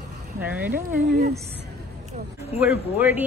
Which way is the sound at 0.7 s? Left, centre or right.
Right.